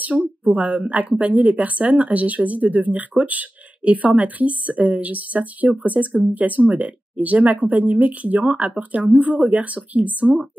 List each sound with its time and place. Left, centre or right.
0.4 s speech: right
10.2 s speech: centre